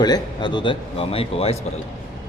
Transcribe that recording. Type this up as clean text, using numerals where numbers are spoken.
ಹೇಳಿ ಅದು mic voice ಬರಲ್ಲ.